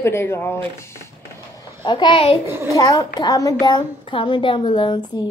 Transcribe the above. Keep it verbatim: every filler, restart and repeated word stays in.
Okay, count, comment down, comment down below and see.